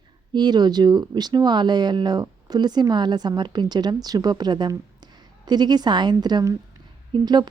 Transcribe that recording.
ఈరోజు విష్ణువు ఆలయంలో తులసిమాల సమర్పించడం శుభప్రదం. తిరిగి సాయంత్రం ఇంట్లో.